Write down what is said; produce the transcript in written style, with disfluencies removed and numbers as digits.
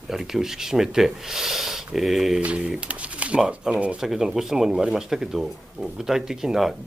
やはり気を引き締めて、先ほどのご質問にもありましたけど、具体的な。